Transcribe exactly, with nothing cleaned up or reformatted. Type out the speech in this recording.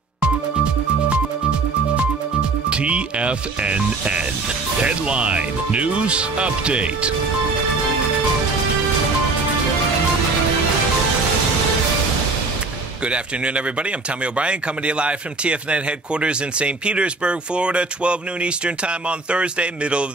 T F N N Headline News Update. Good afternoon, everybody. I'm Tommy O'Brien, coming to you live from T F N N headquarters in Saint Petersburg, Florida, twelve noon Eastern time on Thursday, middle of